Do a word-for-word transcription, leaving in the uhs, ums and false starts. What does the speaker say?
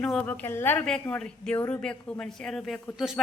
ಹೋಗ್ಬೇಕು, ಎಲ್ಲರೂ ಬೇಕು ನೋಡ್ರಿ. ದೇವರು ಬೇಕು, ಮನುಷ್ಯರು ಬೇಕು. ತೋರ್ಸ್ಬ.